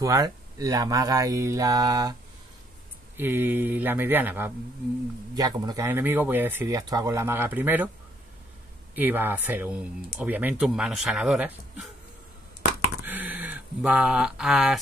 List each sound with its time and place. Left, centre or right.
0.0 s speech: centre
3.2 s speech: centre
8.9 s speech: centre
13.0 s a sound: centre